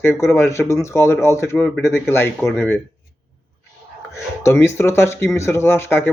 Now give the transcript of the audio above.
করে all set করে video দেখে লাইক করে নেবে। তো মিশ্র চাষ কি, মিশ্র চাষ কাকে?